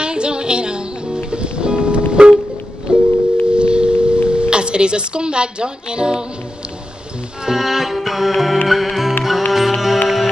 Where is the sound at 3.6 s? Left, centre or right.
Right.